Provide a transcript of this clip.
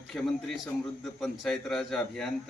मुख्यमंत्री समृद्ध पंचायत राज अभियान.